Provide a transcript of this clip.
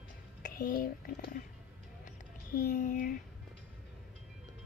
Okay, we're gonna here.